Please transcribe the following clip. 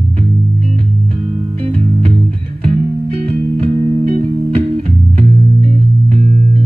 (no speech)